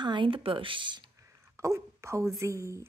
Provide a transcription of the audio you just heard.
Behind the bush. Oh, Posy.